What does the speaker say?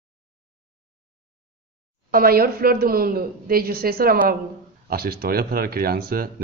A maior flor do mundo, de José Saramago. As histórias para crianças.